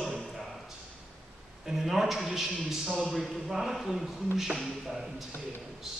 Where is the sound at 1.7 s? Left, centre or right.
Centre.